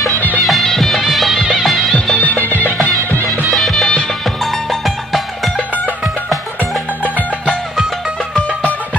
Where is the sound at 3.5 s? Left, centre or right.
Centre.